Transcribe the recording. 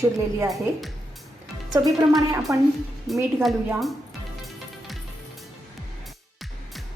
चिरलेली आहे. चवीप्रमाणे आपण मीठ घालूया.